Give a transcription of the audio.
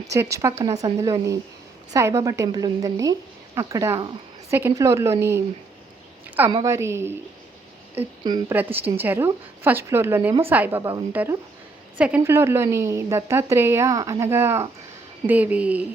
Church పక్కన సందులోని Saibaba temple ఉందండి. అక్కడ సెకండ్ ఫ్లోర్లోని అమ్మవారి ప్రతిష్ఠించారు. ఫస్ట్ ఫ్లోర్లోనేమో సాయిబాబా ఉంటారు. సెకండ్ ఫ్లోర్లోని దత్తాత్రేయ అనగా దేవి.